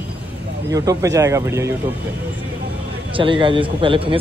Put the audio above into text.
YouTube पे जाएगा video, YouTube पे। चलिए गाइस इसको पहले फिनिश।